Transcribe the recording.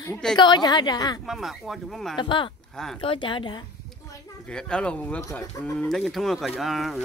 Koj ua cas ho dav? Koj ua cas ho dav? Dab laug, dab nyiaj thoob kom.